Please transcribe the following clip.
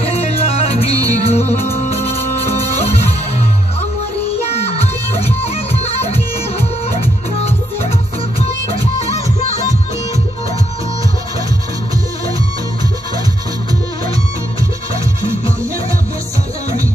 लागी हो। कमरिया ऐठे लागी हो, नस नस बैठे लागी हो। बने।